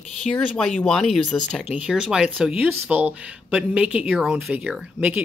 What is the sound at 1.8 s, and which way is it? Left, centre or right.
Speech, centre.